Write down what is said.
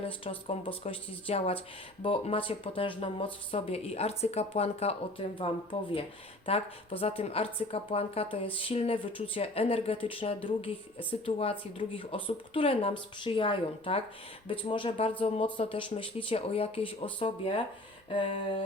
Z cząstką boskości zdziałać, bo macie potężną moc w sobie i arcykapłanka o tym Wam powie, tak? Poza tym arcykapłanka to jest silne wyczucie energetyczne drugich sytuacji, drugich osób, które nam sprzyjają, tak? Być może bardzo mocno też myślicie o jakiejś osobie,